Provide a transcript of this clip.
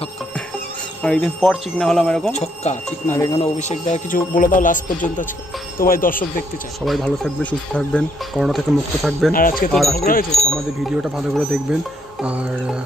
অনেকদিন পর চিকনা হলাম এরকম। ছক্কা চিকনা। আর এখানে অভিষেক দা কিছু বলে দাও লাস্ট পর্যন্ত আজকে, তোমায় দর্শক দেখতে চায়। সবাই ভালো থাকবেন, সুস্থ থাকবেন, করোনা থেকে মুক্ত থাকবেন। আর আজকে তো ঝগড়া হয়েছে? আমাদের ভিডিওটা ভালো করে দেখবেন। আর।